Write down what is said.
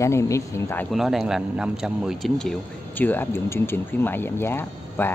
Giá niêm yết hiện tại của nó đang là 519 triệu, chưa áp dụng chương trình khuyến mãi giảm giá. Và.